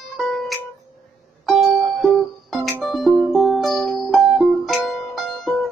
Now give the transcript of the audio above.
(no speech)